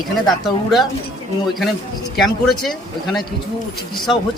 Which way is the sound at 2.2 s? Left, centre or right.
Centre.